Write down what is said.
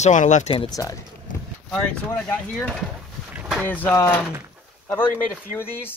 So on a left-handed side. All right, so what I got here is I've already made a few of these.